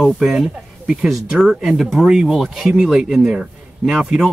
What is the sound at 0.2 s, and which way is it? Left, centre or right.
Speech, centre.